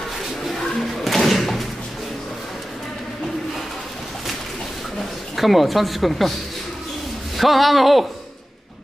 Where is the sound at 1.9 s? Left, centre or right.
Centre.